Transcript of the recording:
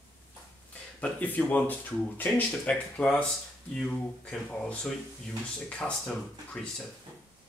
But if you want to change the backglass, you can also use a custom preset.